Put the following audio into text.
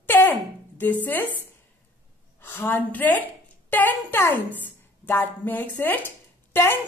10. This is 110 times. That makes it 10.